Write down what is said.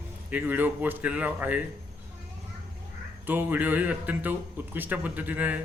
एक video post केलेला आहे. तो व्हिडिओही अत्यंत उत्कृष्ट पद्धतीने.